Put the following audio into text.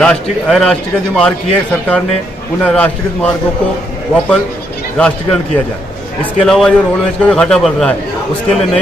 अराष्ट्रीयकृत जो मार्ग किए सरकार ने, उन अराष्ट्रीयकृत मार्गों को वापस राष्ट्रीयकरण किया जाए। इसके अलावा जो रोडवेज का जो घाटा बढ़ रहा है उसके लिए नए।